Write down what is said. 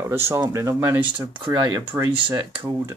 The sampling, I've managed to create a preset called